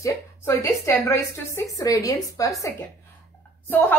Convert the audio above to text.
So it is 10 raised to 6 radians per second. So how